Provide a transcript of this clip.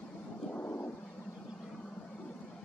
(no speech)